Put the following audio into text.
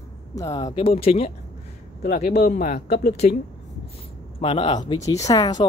Cái bơm chính ấy, tức là cái bơm mà cấp nước chính mà nó ở vị trí xa so.